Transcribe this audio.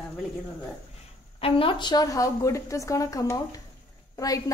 വിളിക്കുന്നത്. I'm not sure how good it is gonna come out right.